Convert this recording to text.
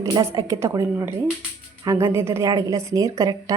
ಗಿಲಾಸ್ ಅಕ್ಕಿ ತಗೊಂಡಿನಿ ನೋಡ್ರಿ. ಹಂಗಂದಿದ್ರೆ 2 ಗಿಲಾಸ್ ನೀರು ಕರೆಕ್ಟಾಗಿ.